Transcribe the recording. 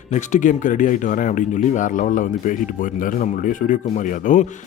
Next கேமுக்கு ready ஆகிட்டு வரேன் அப்படின்னு சொல்லி வேறு லெவலில் வந்து பேசிட்டு போயிருந்தார் நம்மளுடைய சூரியகுமார் யாதவ்.